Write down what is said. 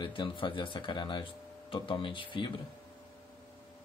Pretendo fazer essa carenagem totalmente fibra.